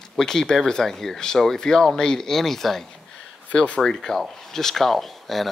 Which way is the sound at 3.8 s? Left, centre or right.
Centre.